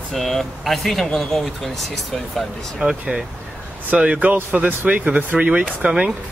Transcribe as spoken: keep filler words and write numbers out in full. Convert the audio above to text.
Uh, I think I'm gonna go with twenty-six twenty-five this year. Okay. So your goals for this week, or the three weeks coming?